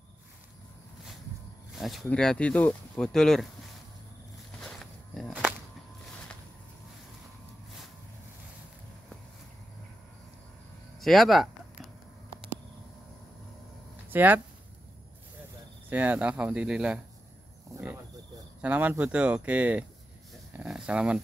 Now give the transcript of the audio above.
Nah, Sugeng Riyadi itu bodoh lur. Ya. Sehat Pak? Sehat? Sehat, alhamdulillah. Oke. Salaman bodoh, oke. Nah, salaman.